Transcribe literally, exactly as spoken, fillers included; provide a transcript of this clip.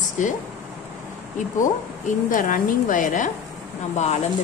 இப்போது இந்த ரன்னிங் வயரை நம்ம அளந்து.